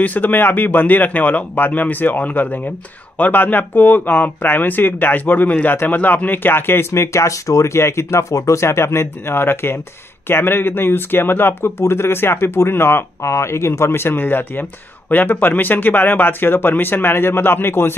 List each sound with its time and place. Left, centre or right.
0.0 s speech: left